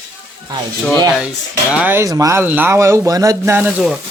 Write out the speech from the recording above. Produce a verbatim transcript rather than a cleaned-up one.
જો guys, guys, માલ ના હોય એવું બને જ ના ને જો.